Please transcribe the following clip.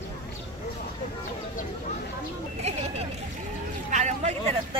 ما قدرت.